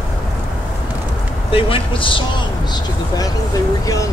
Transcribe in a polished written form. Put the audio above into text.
They went with songs to the battle. They were young.